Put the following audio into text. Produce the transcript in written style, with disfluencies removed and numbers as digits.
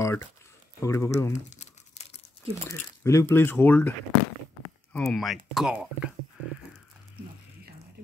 पक्रियो पक्रियो भन्नु। Will you please hold? Oh my God.